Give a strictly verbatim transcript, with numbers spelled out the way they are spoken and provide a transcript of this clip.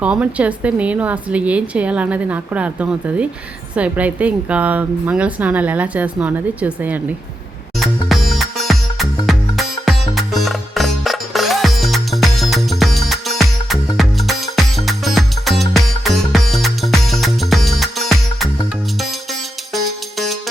Comment చేస్తే నేను అసలు ఏం చేయాలన్నది నాకు కూడా అర్థమవుతుంది. సో ఇప్పుడైతే ఇంకా మంగళ స్నానాలు ఎలా చేస్తున్నాం అన్నది చూసేయండి.